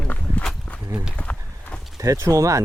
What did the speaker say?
대충 오면 안.